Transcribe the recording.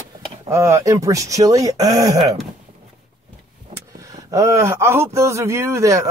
Empress Chili. I hope those of you that